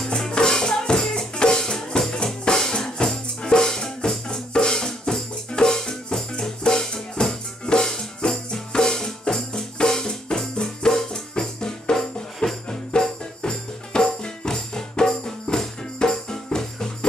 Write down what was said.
(no speech)